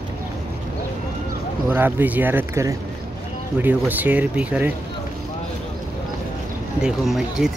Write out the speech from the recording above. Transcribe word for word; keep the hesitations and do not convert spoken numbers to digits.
और आप भी ज़ियारत करें, वीडियो को शेयर भी करें। देखो मस्जिद।